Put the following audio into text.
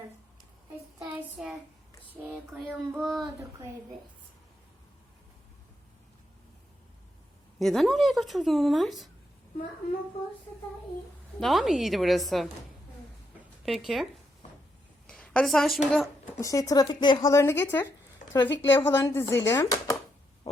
İsterse şey koyun, bu da koyabiliriz. Neden oraya götürdün onu Mert? Ama burası da iyi. Daha mı iyiydi burası? Peki. Hadi sen şimdi trafik levhalarını getir. Trafik levhalarını dizelim.